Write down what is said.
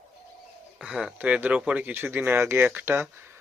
হ্যাঁ, তো এদের ওপরে কিছুদিন আগে একটা